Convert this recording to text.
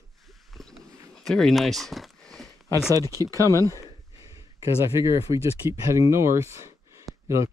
Very nice. I decided to keep coming because I figure if we just keep heading north, it'll